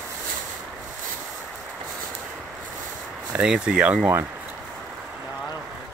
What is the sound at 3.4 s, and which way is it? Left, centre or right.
Speech, centre.